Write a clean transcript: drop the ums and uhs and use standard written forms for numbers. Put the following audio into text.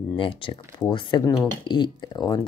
nečeg posebnog i onda.